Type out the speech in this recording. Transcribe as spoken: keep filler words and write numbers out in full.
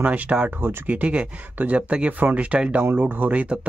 होना स्टार्ट हो चुकी है, ठीक है। तो जब तक ये font style download हो रही तब तक।